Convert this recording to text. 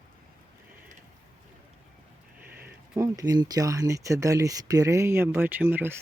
От він тягнеться. Далі спірея, бачимо, росте.